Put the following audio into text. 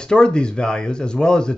Stored these values as well as the